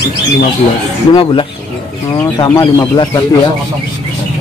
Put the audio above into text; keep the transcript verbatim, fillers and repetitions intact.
lima belas. lima belas. Oh, sama lima belas berarti ya.